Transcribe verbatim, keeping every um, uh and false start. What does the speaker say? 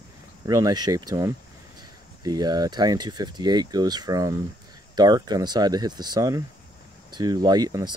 Real nice shape to them. The uh, Italian two fifty-eight goes from dark on the side that hits the sun to light on the side.